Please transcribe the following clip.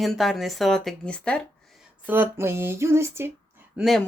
Легендарний салатик Дністер, салат моєї юності, не.